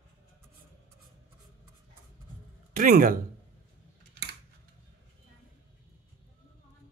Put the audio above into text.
Triangle.